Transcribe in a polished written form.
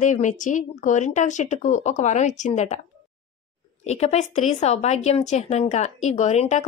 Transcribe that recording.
మెచ్చి గోరింటాకు చెట్టుకు ఒక వరం ఇచ్చిందట. ఇకపై స్త్రీ సౌభాగ్యం చిహ్నంగా ఈ గోరింటాకు.